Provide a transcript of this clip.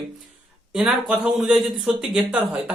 এনার কথা অনুযায়ী যদি সত্যি গ্রেপ্তার হয়।